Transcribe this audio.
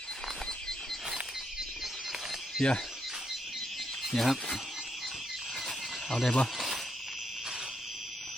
เฮีย เนี่ยครับ เอาได้ปะ